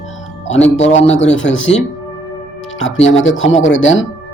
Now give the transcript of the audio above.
অনেক বড় অন্যায় করে ফেলছি, আপনি আমাকে ক্ষমা করে দেন।